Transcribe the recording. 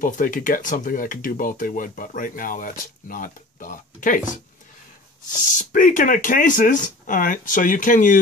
If they could get something that could do both, they would, but right now that's not the case. Speaking of cases, all right, so you can